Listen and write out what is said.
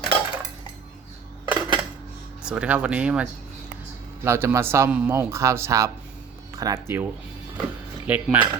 สวัสดีครับวันนี้มา เราจะมาซ่อมหม้อหุงข้าวชาร์ป ขนาดจิ๋ว เล็กมาก